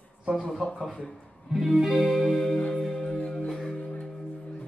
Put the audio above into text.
Song's called Hot Coffee.